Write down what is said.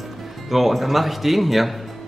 So, und dann mache ich den hier.